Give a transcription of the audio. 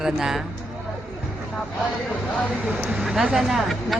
Na? Nasaan na?